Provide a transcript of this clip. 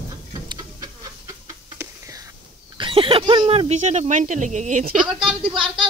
আমার মার বিষয়টা মাইন্ডে লেগে গিয়েছে। আবার কার দিব আর কার।